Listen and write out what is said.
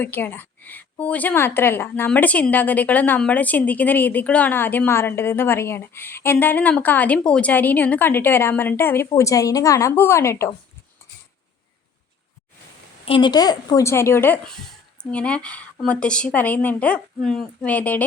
ചോദിക്കുകയാണ്. പൂജ മാത്രമല്ല, നമ്മുടെ ചിന്താഗതികളും നമ്മൾ ചിന്തിക്കുന്ന രീതികളുമാണ് ആദ്യം മാറേണ്ടതെന്ന് പറയുകയാണ്. എന്തായാലും നമുക്ക് ആദ്യം പൂജാരീനെ ഒന്ന് കണ്ടിട്ട് വരാൻ പറഞ്ഞിട്ട് അവർ പൂജാരീനെ കാണാൻ പോവാണ് കേട്ടോ. എന്നിട്ട് പൂജാരിയോട് ഇങ്ങനെ മുത്തശ്ശി പറയുന്നുണ്ട്, വേദയുടെ.